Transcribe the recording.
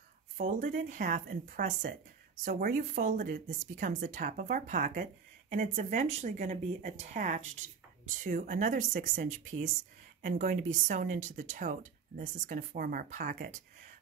Fold it in half and press it. So where you folded it, this becomes the top of our pocket, and it's eventually going to be attached to another 6-inch piece and going to be sewn into the tote. And this is going to form our pocket.